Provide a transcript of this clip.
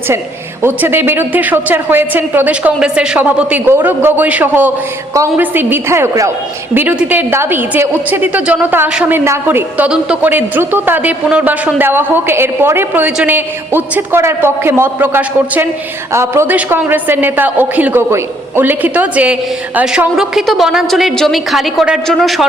উচ্ছেদের বিরুদ্ধে সোচ্চার হয়েছেন প্রদেশ কংগ্রেসের সভাপতি গৌরব গগৈ সহ কংগ্রেসি বিধায়করাও। বিরোধীদের দাবি যে উচ্ছেদিত জনতা আসামের নাগরিক, তদন্ত করে দ্রুত তাদের পুনর্বাসন দেওয়া হোক, এরপরে প্রয়োজনে উচ্ছেদ করার পক্ষে মত প্রকাশ করছেন প্রদেশ কংগ্রেসের নেতা অখিল গগৈ। উল্লেখিত যে সংরক্ষিত বনাঞ্চলের জমি খালি করার জন্য।